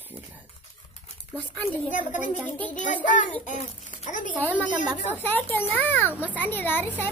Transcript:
Mas Andi lihat perempuan cantik, Mas Andi. Saya makan bakso, saya kenyang. Mas Andi lari, saya.